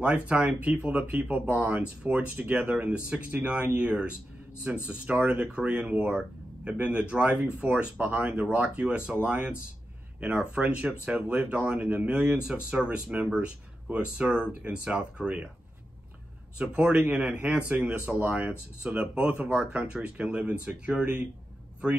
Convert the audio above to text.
Lifetime people-to-people bonds forged together in the 69 years since the start of the Korean War have been the driving force behind the ROK-U.S. Alliance, and our friendships have lived on in the millions of service members who have served in South Korea. Supporting and enhancing this alliance so that both of our countries can live in security, freedom,